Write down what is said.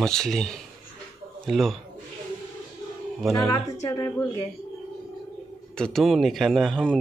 मछली लो बनाना। नवरात्र चल रहा है, भूल गए। तो तुम नहीं खाना, हम।